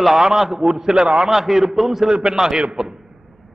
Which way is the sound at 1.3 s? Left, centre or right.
Centre.